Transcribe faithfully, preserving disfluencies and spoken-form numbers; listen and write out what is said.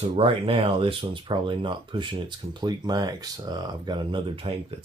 So right now, this one's probably not pushing its complete max. Uh, I've got another tank that's